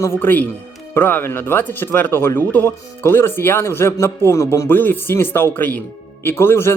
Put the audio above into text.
В Україні? Правильно, 24 лютого, коли росіяни вже наповну бомбили всі міста України. І коли вже